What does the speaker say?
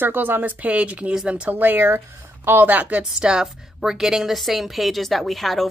Circles on this page. You can use them to layer, all that good stuff. We're getting the same pages that we had over.